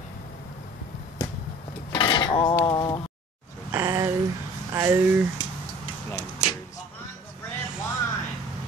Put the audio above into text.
Oh. Oh. Oh. 9:30. Behind the red line.